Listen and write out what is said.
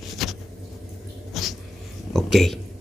Oke.